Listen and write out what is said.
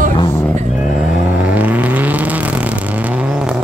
Oh shit.